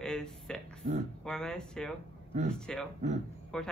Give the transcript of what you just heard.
Is 6. 4 minus 2 is 2. 4 times